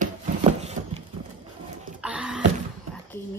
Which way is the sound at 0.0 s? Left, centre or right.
Centre.